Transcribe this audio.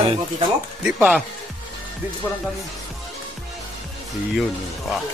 Kita mo? Di pa. Dito pa lang kami. Yun. Wow.